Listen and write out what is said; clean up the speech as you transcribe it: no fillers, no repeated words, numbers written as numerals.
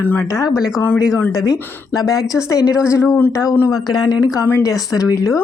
అనమాట. భలే కామెడీగా ఉంటుంది. నా బ్యాగ్ చూస్తే ఎన్ని రోజులు ఉంటావు నువ్వు అక్కడ అని కామెంట్ చేస్తారు వీళ్ళు.